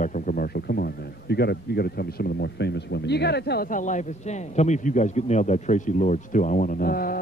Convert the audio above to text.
Back from commercial. Come on, man. You gotta tell me some of the more famous women. You gotta tell us how life has changed. Tell me if you guys nailed that Traci Lords too. I want to know.